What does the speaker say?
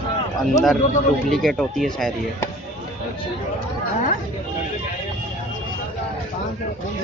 अंदर डुप्लीकेट होती है शायद ये।